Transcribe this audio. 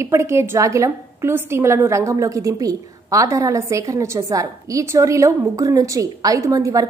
ఇప్పటికే జాగిలం, క్లూస్ టీములను రంగంలోకి దింపి ఆధారాల సేకరణ చేశారు. ఈ చోరీలో 3 నుంచి 5 మంది వరకు